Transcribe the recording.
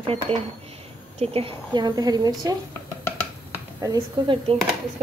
कहते हैं, ठीक है। यहाँ पे हरी मिर्च है, पहले इसको करती हूँ, इसको।